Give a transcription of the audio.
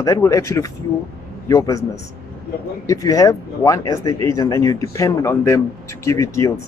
That will actually fuel your business. If you have one estate agent and you're dependent on them to give you deals,